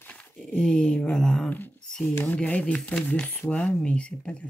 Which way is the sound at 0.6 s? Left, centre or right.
Left.